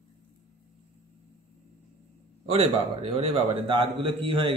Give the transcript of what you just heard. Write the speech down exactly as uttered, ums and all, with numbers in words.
ওরে বাবারে, ওরে বাবারে, দাঁতগুলো কি হয়ে।